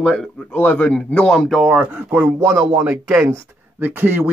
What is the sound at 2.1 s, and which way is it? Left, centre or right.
Speech, right.